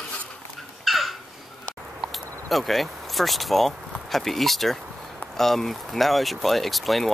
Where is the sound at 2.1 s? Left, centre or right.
Centre.